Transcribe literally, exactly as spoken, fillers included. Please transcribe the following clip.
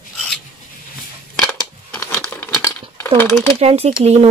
तो देखिए फ्रेंड्स, ये क्लीन हो।